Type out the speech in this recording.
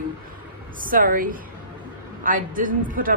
Sorry, I didn't put up.